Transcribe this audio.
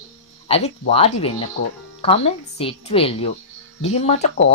ඇවිත් වාඩි වෙන්නකෝ. Come and sit, will you? ගිහින් මට.